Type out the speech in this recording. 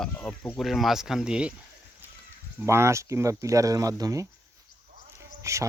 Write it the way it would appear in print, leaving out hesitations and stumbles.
পুকুরের মাঝখান দিয়ে বাঁশ কিংবা পিলারের মাধ্যমে।